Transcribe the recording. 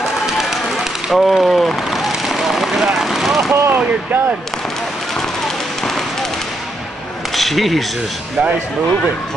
Oh. Look at that. Oh, you're done. Jesus. Nice moving.